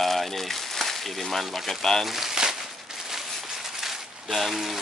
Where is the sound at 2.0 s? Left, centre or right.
Centre.